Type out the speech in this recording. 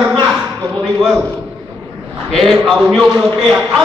Más, como digo eu, que é a Unión Europea.